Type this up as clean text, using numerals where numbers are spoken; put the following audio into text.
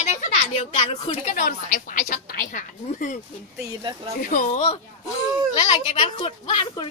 ในขณะเดียวกัน คุณก็โดนสายฟ้าช็อตตายหัน คุณตีนนะครับ โอ้โห และหลังจากนั้นคุณบ้านคุณ